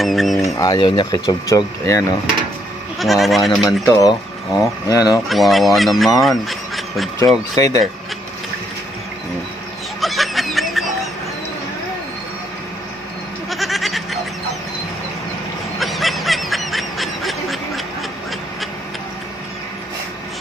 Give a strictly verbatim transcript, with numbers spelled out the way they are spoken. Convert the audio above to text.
Ayaw niya kay Chog Chog. Ayan oh. Kawawa naman to oh. Oh, ayan oh. Kawawa naman. Chog Chog, stay there. Hmm.